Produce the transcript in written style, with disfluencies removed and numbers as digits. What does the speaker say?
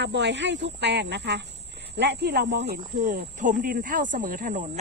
บอยให้ทุกแปลงนะคะ และที่เรามองเห็นคือถมดินเท่าเสมอถนน